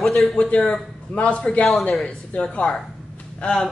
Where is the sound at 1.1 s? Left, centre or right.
Left.